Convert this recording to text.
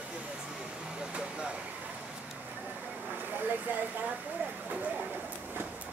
Tiene así, cuestionado. La Alexa está pura, pura.